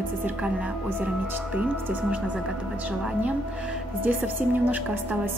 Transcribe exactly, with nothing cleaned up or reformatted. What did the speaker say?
Зеркальное озеро мечты. Здесь можно загадывать желания. Здесь совсем немножко осталось.